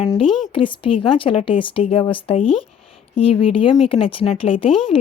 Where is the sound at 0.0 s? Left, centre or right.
Left.